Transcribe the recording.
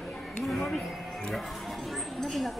Emang mau habis? Enggak. Kenapa nggak?